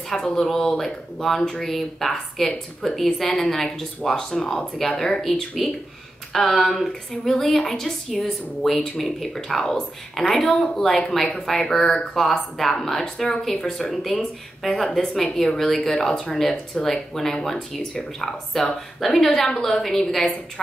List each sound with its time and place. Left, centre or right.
0.1 s speech: centre
6.3 s a woman's voice: centre